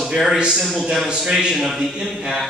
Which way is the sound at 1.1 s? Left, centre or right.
Centre.